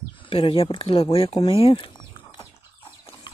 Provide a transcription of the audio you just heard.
Pero ya porque las voy a comer.